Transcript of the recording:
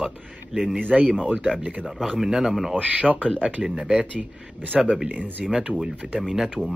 لأن زي ما قلت قبل كده، رغم ان أنا من عشاق الأكل النباتي بسبب الانزيمات والفيتامينات.